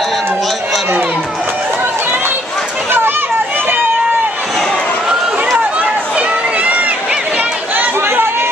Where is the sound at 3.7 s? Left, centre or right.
Right.